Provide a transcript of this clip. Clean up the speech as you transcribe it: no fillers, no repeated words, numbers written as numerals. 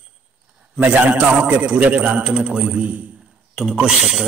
मैं जानता हूं कि पूरे प्रांत में कोई भी तुमको शतरंज।